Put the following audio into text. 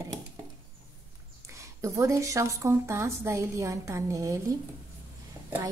Eu vou deixar os contatos da Eliane Tanelli.